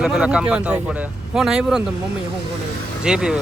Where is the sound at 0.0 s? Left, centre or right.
Centre.